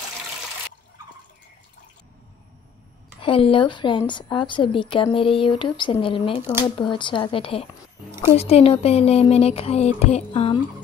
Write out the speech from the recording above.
Hello friends, आप सभी का मेरे यूट्यूब चैनल में बहुत बहुत स्वागत है। कुछ दिनों पहले मैंने खाए थे आम।